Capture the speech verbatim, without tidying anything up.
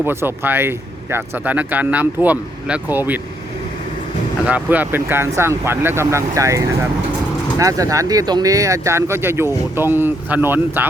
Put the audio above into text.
ประสบภัยจากสถานการณ์น้ำท่วมและโควิด นะครับเพื่อเป็นการสร้างขวัญและกำลังใจนะครับณสถานที่ตรงนี้อาจารย์ก็จะอยู่ตรงถนนสาม